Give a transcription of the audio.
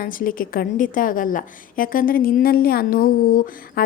ಹಂಚಲಿಕ್ಕೆ ಖಂಡಿತ ಆಗಲ್ಲ. ಯಾಕಂದರೆ ನಿನ್ನಲ್ಲಿ ಆ ನೋವು.